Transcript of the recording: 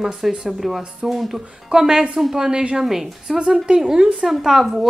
Informações sobre o assunto, comece um planejamento. Se você não tem um centavo